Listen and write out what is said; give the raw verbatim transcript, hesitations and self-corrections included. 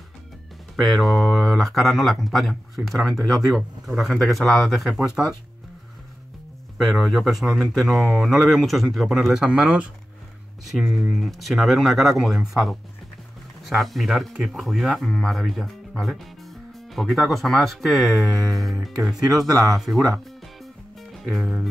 Pero las caras no la acompañan, sinceramente. Ya os digo que habrá gente que se las deje puestas, pero yo personalmente no, no le veo mucho sentido ponerle esas manos sin, sin haber una cara como de enfado. O sea, mirar qué jodida maravilla, ¿vale? Poquita cosa más que, que deciros de la figura. El